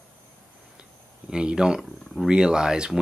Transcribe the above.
You don't realize